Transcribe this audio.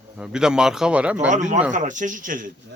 Bir de marka var ha ben bilmiyorum. Tabii markalar çeşit çeşit.